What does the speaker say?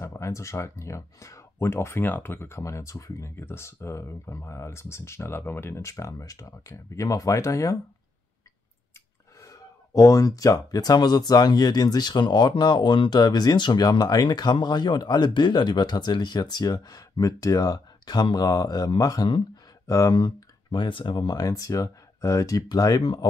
Einfach einzuschalten hier. Und auch Fingerabdrücke kann man hinzufügen, dann geht das irgendwann mal alles ein bisschen schneller, wenn man den entsperren möchte. Okay, wir gehen mal weiter hier. Und ja, jetzt haben wir sozusagen hier den sicheren Ordner und wir sehen es schon, wir haben eine eigene Kamera hier und alle Bilder, die wir tatsächlich jetzt hier mit der Kamera machen, ich mache jetzt einfach mal eins hier, die bleiben